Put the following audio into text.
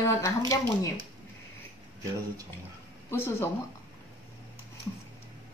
Nên là không dám mua nhiều. 觉得是虫啊。不是什么。